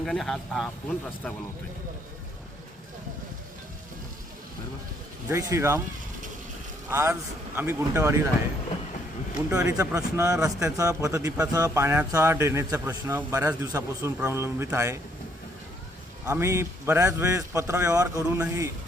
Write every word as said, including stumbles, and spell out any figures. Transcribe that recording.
हा हा आपण रस्ता बनवतोय, बरोबर. जय श्रीराम. आज आम्ही गुंटवाडीत आहे. गुंटवाडीचा प्रश्न, रस्त्याचा, पथदीपाचा, पाण्याचा, ड्रेनेजचा प्रश्न बऱ्याच दिवसापासून प्रलंबित आहे. आम्ही बऱ्याच वेळेस पत्रव्यवहार करूनही.